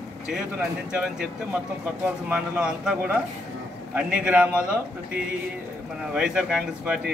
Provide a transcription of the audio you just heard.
చేయూతను అందించాలని చెప్తే మొత్తం కొత్తవలస మండలం అంతా కూడా అన్ని గ్రామాల్లో ప్రతి మన వైఎస్ఆర్ కాంగ్రెస్ పార్టీ.